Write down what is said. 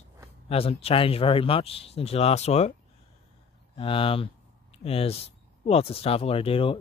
Hasn't changed very much since you last saw it. There's lots of stuff I've got to do to it.